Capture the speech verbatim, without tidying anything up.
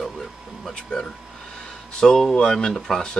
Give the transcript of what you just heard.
Much better. So I'm in the process.